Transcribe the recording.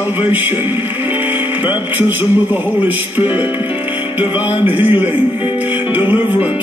Salvation, baptism with the Holy Spirit, divine healing, deliverance.